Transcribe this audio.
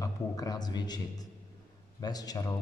A půlkrát zvětšit. B s čarou.